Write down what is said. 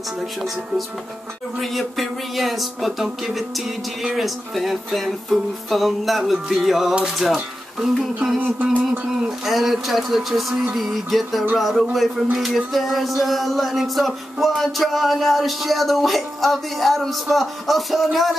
Electrons equals reappearance, but don't give it to your dearest. Fan, fan, foo, fum, that would be all dumb. And attract electricity, get that right away from me if there's a lightning storm. One try now to share the weight of the atoms fall. Also known